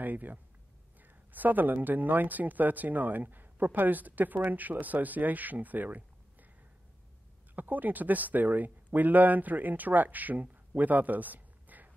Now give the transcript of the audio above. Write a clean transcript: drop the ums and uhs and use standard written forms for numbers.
Behavior. Sutherland in 1939 proposed differential association theory. According to this theory, we learn through interaction with others.